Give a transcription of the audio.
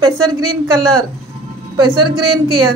పెసర్ green colour. పెసర్ గ్రీన్కి.